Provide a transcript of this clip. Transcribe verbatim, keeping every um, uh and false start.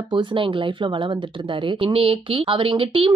பர்சனா எங்க லைஃப்ல வளம் வந்துட்டு இருந்தாரு. இன்னைக்கு அவர் எங்க டீம்.